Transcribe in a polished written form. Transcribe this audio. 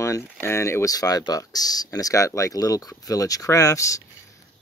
And it was $5. And it's got like little village crafts.